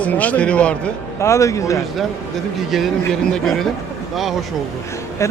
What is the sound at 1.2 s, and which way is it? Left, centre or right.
Speech, left.